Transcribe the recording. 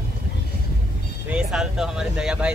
तो ये साल तो हमारे दया भाई।